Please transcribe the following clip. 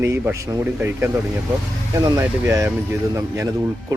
ഈ ഭക്ഷണം കൂടി കഴിക്കാൻ തുടങ്ങിയപ്പോൾ ഞാൻ നന്നായിട്ട് വ്യായാമം ചെയ്തു. ഞാനത്.